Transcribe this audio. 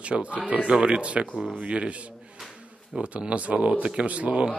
Который говорит всякую ересь. И вот он назвал его таким словом.